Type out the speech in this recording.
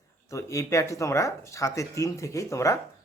তো এই পেয়ারটি তোমরা 7-3 থেকেই তোমরা।